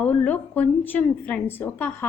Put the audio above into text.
బౌల్లో కొంచెం ఫ్రెండ్స్ ఒక